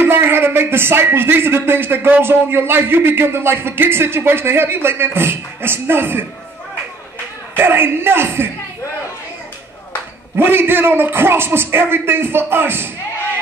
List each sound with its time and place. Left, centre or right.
0.0 s speech: right
7.5 s speech: right
10.3 s speech: right